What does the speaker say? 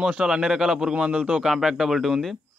Almost all అన్ని రకాల పురుగు మందులతో కాంపాక్టబిలిటీ ఉంది.